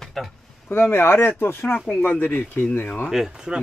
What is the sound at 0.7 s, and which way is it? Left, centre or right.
Speech, left.